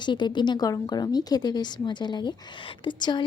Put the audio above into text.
শীতের দিনে গরম গরমই খেতে বেশ মজা লাগে। তো চল।